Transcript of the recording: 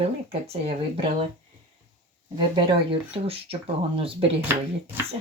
Велика це я вибрала. Вибираю ту, що погано зберігається.